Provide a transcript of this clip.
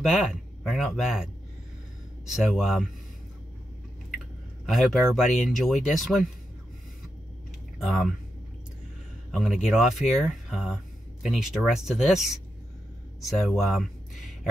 Bad. They're not bad. So, I hope everybody enjoyed this one. I'm going to get off here, finish the rest of this. So,